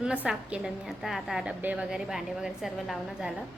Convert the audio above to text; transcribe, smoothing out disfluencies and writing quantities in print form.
पूर्ण साफ केलं मी आता. आता डबे वगैरे, भांडे वगैरे सर्व लावणं झालं.